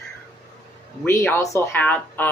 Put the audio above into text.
We also had